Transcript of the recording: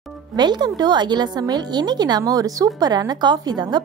Welcome to Akila சமையல். இன்னைக்கு நாம ஒரு சூப்பரான காஃபி தாங்க.